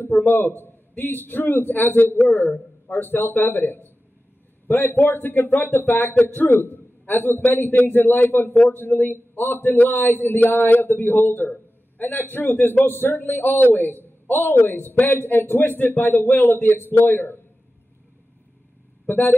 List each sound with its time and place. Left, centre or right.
0.0 s a man's voice: left
19.0 s speech: left